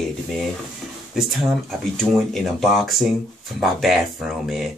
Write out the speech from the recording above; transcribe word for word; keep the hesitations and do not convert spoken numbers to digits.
Man. This time I'll be doing an unboxing from my bathroom, man.